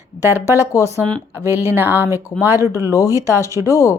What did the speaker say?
దర్భల కోసం వెళ్ళిన ఆమె కుమారుడు లోహితాస్యుడు.